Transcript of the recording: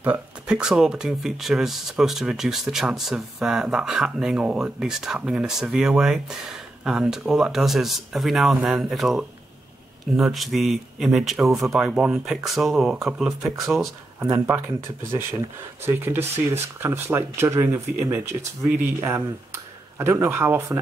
But the pixel orbiting feature is supposed to reduce the chance of that happening, or at least happening in a severe way. And all that does is every now and then it'll nudge the image over by one pixel or a couple of pixels and then back into position. So you can just see this kind of slight juddering of the image. It's really, I don't know how often it